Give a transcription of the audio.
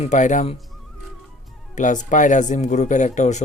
পাইরাম plus পাইরাজিম গ্রুপের একটা ওষুধ।